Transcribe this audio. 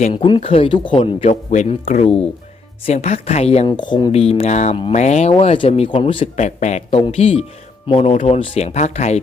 ยงคุ้นเคยทุกคนยกเว้นกรู เสียงพากย์ไทยยังคงดีงาม แม้ว่าจะมีความรู้สึกแปลกๆ ตรงที่monotone เสียงพากย์ไทย